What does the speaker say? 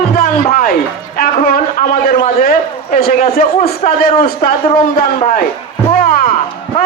রমজান ভাই এখন আমাদের মাঝে এসে গেছে, উস্তাদের উস্তাদ রমজান ভাই। বাহ!